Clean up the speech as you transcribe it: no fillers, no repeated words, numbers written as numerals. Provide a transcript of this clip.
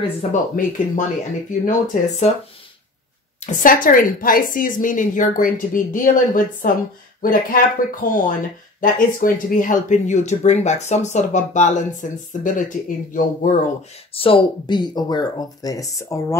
Is about making money. And if you notice, Saturn in Pisces, meaning you're going to be dealing with a Capricorn that is going to be helping you to bring back some sort of a balance and stability in your world. So be aware of this, all right?